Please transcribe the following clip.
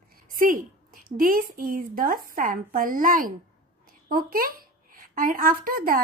See, this is the sample line. Okay, and after that.